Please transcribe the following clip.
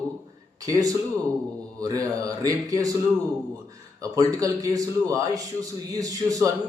కేసులు, రేప్ కేసులు, పొలిటికల్ కేసులు, ఆ ఇష్యూస్ ఈ ఇష్యూస్ అన్నీ.